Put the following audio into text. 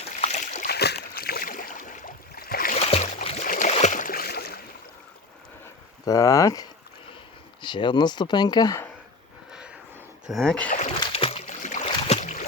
Так. Ще одна ступенька. Так.